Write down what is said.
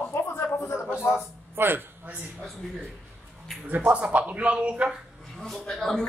Pode fazer, pode fazer, depois faço. Faz. Faz aí, faz comigo aí. Você passa pra dominou a nuca.